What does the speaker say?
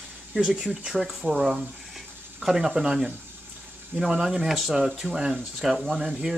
Here's a cute trick for cutting up an onion. You know, an onion has two ends. It's got one end here.